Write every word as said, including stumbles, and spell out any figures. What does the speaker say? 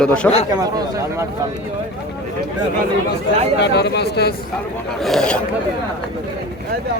দর্শক।